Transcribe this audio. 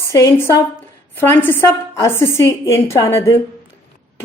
Saints of Francis of Assisi என்றானது.